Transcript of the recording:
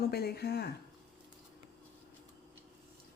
ลงไปเลยค่ะ